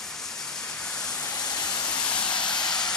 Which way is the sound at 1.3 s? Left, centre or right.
Left.